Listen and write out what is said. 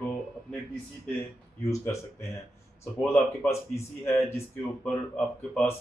को अपने पीसी पे यूज़ कर सकते हैं। सपोज़ आपके पास पीसी है जिसके ऊपर आपके पास।